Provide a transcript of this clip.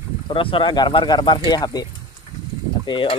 थोड़ा थोड़ा गड़बड़ गड़बड़ है यहाँ पे। তাতে।